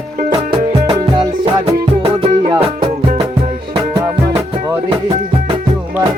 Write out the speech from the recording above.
লাল শাড়ি পরিয়া তুমি আইসো আমার ঘরে, তোমার।